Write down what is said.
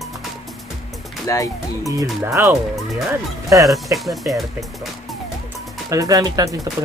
Light E. Ilaw. Yan. Perfect na perfect to. Magagamit natin ito pag